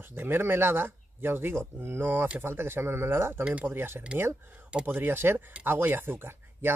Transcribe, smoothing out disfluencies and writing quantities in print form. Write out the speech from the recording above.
De mermelada, ya os digo, no hace falta que sea mermelada, también podría ser miel o podría ser agua y azúcar. Ya.